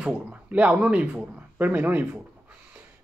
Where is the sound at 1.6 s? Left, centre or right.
Right.